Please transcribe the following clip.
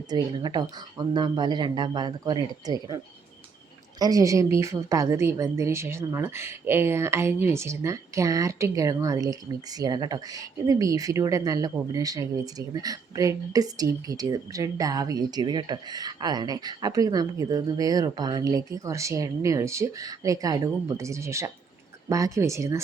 എടുത്ത് വെക്കണം കേട്ടോ. ഒന്നാം പാൽ രണ്ടാം പാലെന്നൊക്കെ പറഞ്ഞ് എടുത്ത് വെക്കണം. അതിനുശേഷം ബീഫ് പകുതി വെന്തതിന് ശേഷം നമ്മൾ അരിഞ്ഞു വെച്ചിരുന്ന ക്യാരറ്റും കിഴങ്ങും അതിലേക്ക് മിക്സ് ചെയ്യണം കേട്ടോ. ഇത് ബീഫിനൂടെ നല്ല കോമ്പിനേഷനാക്കി വെച്ചിരിക്കുന്ന ബ്രെഡ് സ്റ്റീം കയറ്റിയത്, ബ്രെഡ് ആവി കയറ്റിയത് കേട്ടോ, അതാണ്. അപ്പോഴേക്കും നമുക്കിതൊന്ന് വേറൊരു പാനിലേക്ക് കുറച്ച് എണ്ണ ഒഴിച്ച് അതിലേക്ക് കടുകും പൊട്ടിച്ചതിന് ശേഷം ബാക്കി വെച്ചിരുന്ന.